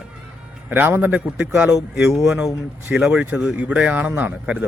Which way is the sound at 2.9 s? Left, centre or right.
Centre.